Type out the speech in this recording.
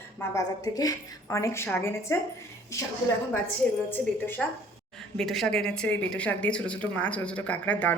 মা বাজার থেকে অনেক শাক এনেছে, শাকগুলো এখন বাচ্ছে। এগুলো হচ্ছে বেতো শাক। বেতো শাক এনেছে। এই বেতো শাক দিয়ে ছোটো ছোটো মাছ, ছোটো ছোটো কাঁকড়া, দারুণ।